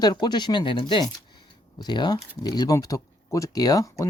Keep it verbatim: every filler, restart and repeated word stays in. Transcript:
대로 꽂으시면 되는데 보세요. 이제 일 번부터 꽂을게요.